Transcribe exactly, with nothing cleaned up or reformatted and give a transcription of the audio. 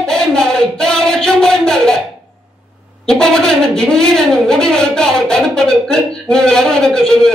போயிருந்தாங்களே, இத்தனை வருஷம் போயிருந்தாங்களே, இப்ப மட்டும் இந்த திடீர்னு முடிவெடுத்து அவர் தடுப்பதற்கு நீங்க வருவதற்கு சொல்லி.